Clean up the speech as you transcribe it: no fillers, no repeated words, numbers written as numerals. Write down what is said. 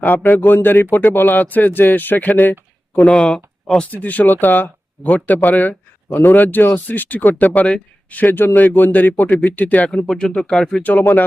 আপনার গোয়েন্দা রিপোর্টে বলা আছে যে সেখানে কোনো অস্থিতিশীলতা ঘটতে পারে, নৈরাজ্য সৃষ্টি করতে পারে, সেজন্য এই গোয়েন্দা রিপোর্টের ভিত্তিতে এখন পর্যন্ত কারফিউ চলমান।